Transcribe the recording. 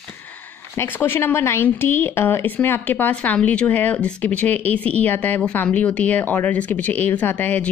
Next question number 90, इसमें आपके पास family जो है जिसके पीछे ACE आता है वो फैमिली होती है, ऑर्डर जिसके पीछे एल्स आता है,